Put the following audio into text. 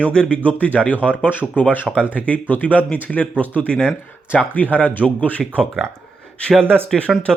নিয়োগের বিজ্ঞপ্তি জারি হওয়ার পর শুক্রবার সকাল থেকেই প্রতিবাদ মিছিলের প্রস্তুতি নেন চাকরিহারা যোগ্য শিক্ষকরা। শিয়ালদা স্টেশন।